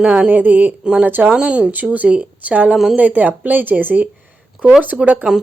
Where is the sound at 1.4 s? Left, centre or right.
Right.